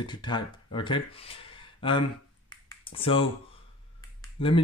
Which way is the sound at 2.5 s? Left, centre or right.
Centre.